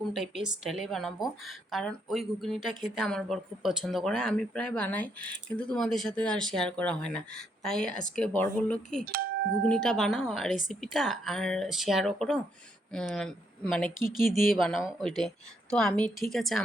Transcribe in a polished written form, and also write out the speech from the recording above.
টাইপের স্টাইলে বানাবো, কারণ ওই ঘুগনিটা খেতে আমার বর খুব পছন্দ করে। আমি প্রায় বানাই, কিন্তু তোমাদের সাথে আর শেয়ার করা হয় না। তাই আজকে বর বললো কি, ঘুগনিটা বানাও আর রেসিপিটা আর শেয়ারও করো, মানে কি কি দিয়ে বানাও ওইটাই। তো আমি ঠিক আছে।